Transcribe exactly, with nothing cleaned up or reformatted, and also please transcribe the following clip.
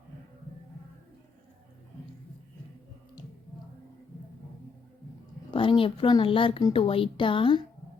பாருங்கள் எவ்வளோ நல்லா இருக்குன்ட்டு ஒயிட்டாக.